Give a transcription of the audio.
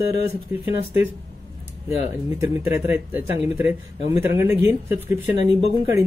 तर सबस्क्रिप्शन असतेच. मित्र मित्र आहेत, चांगले मित्र आहेत, त्यामुळे मित्रांकडनं घेईन सबस्क्रिप्शन आणि बघून काढीन.